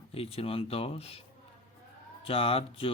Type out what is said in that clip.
H এর মান 10, 4 যোগ।